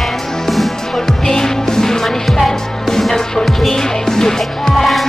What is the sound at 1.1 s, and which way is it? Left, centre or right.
Music, centre.